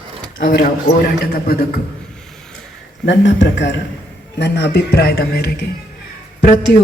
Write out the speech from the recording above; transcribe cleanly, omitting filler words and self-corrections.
ಅವರ ಹೋರಾಟದ ಬದುಕು. ನನ್ನ ಪ್ರಕಾರ, ನನ್ನ ಅಭಿಪ್ರಾಯದ ಮೇರೆಗೆ ಪ್ರತಿಯೊಬ್ಬ.